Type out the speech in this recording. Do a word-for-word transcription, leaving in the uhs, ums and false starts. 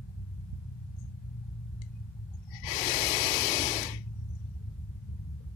(no speech)